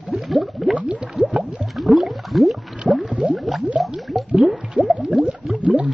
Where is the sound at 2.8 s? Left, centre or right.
Centre.